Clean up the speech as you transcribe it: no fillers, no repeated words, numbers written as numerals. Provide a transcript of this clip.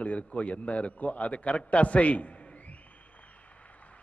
இருக்கோ என்ன இருக்கோ அதை கரெக்டா செய்.